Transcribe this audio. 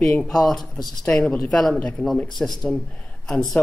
Being part of a sustainable development economic system, and so